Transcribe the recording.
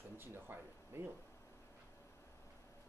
纯净的坏人，没有。